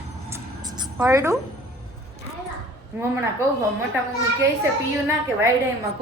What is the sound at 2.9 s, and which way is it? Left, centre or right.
Speech, centre.